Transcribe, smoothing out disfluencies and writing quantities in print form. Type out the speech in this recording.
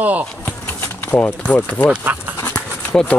Forte, forte, forte. Forte.